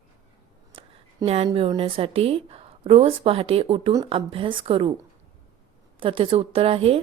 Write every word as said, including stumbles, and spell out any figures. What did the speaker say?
ज्ञान मिळवण्यासाठी रोज पहाटे उठून अभ्यास करू. तर त्याचं उत्तर आहे.